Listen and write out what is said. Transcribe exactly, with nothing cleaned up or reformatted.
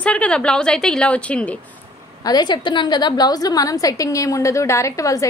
చూసారు కదా, బ్లౌజ్ అయితే ఇలా వచ్చింది. అదే చెప్తున్నాను కదా, బ్లౌజ్లు మనం సెట్టింగ్ ఏమి ఉండదు, డైరెక్ట్ వాళ్ళు.